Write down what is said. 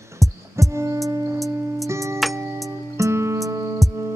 (no speech)